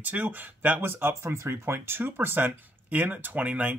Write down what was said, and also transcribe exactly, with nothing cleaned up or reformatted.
That was up from three point two percent in twenty nineteen.